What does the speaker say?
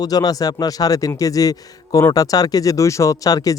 ওজন আছে আপনার 3.5 কেজি, কোনোটা 4 কেজি 200, 4 কেজি।